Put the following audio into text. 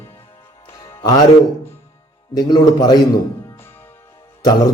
ആരോ നിങ്ങളോട് പറയുന്നു, തളർന്നു.